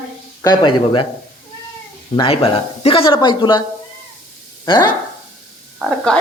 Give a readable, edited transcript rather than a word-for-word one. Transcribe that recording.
काय पाहिजे बाब्या? नाही बाळा, ते कशाला पाहिजे तुला? हा, अरे काय?